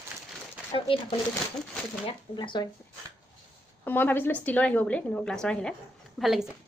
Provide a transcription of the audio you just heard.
আৰু এই ঢাকনিটো চাওকচোন, কি ধুনীয়া, গ্লাছৰ আহিছে। মই ভাবিছিলোঁ ষ্টীলৰ আহিব বুলি, কিন্তু গ্লাছৰ আহিলে, ভাল লাগিছে।